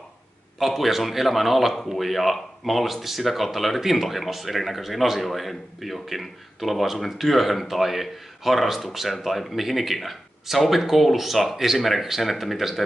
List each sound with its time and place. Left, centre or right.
0.6 s speech: centre